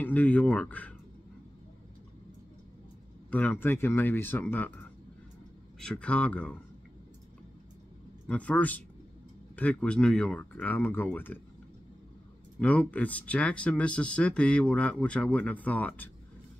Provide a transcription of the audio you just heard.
New York. But I'm thinking maybe something about Chicago. My first pick was New York. I'm going to go with it. Nope, it's Jackson, Mississippi, which I wouldn't have thought.